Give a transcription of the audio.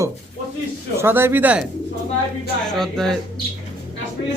2500। সদাই বিদায়। সদাই বিদায়। সদাই। কাশ্মীরি।